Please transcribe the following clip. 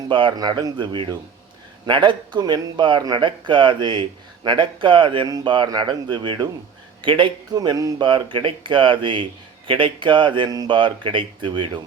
என்பார் நடந்துவிடும். நடக்கும் என்பார் நடக்காது, நடக்காதென்பார் நடந்துவிடும். கிடைக்கும் என்பார் கிடைக்காது, கிடைக்காதென்பார் கிடைத்துவிடும்.